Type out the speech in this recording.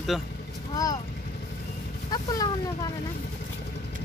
তো। হ্যাঁ, পোলা পারে না।